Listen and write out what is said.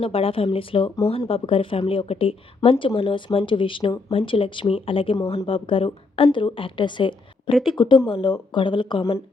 బడా ఫ్యామిలీస్లో మోహన్ బాబు గారి ఫ్యామిలీ ఒకటి. మంచు మనోజ్, మంచు విష్ణు, మంచు లక్ష్మి, అలాగే మోహన్ బాబు గారు అందరూ యాక్టర్సే. ప్రతి కుటుంబంలో గొడవలు కామన్.